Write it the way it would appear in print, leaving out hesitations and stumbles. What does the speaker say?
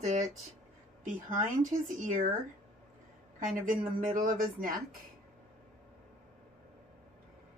It behind his ear, kind of in the middle of his neck.